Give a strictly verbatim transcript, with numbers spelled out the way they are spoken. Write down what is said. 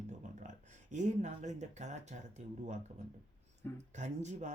என்றால் ஏன் நாங்கள் இந்த கலாச்சாரத்தை உருவாக்க வேண்டும்? கஞ்சி.